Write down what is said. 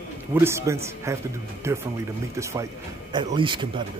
What does Spence have to do differently to make this fight at least competitive?